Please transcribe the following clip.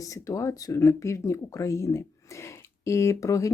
Ситуацію на півдні України. І про